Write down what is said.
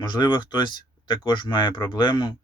Можливо, хтось також має проблему.